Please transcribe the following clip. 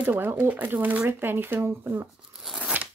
I don't want to rip anything open.